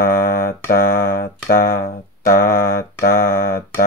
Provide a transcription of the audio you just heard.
Ta ta ta ta ta.